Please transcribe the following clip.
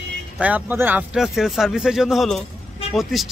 তাই আপনাদের after sale সার্ভিসের জন্য হলো প্রতিষ্ঠান।